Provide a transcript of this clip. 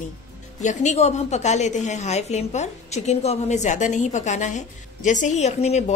यखनी को अब हम पका लेते हैं हाई फ्लेम पर। चिकन को अब हमें ज़्यादा नहीं पकाना है। जैसे ही यखनी में।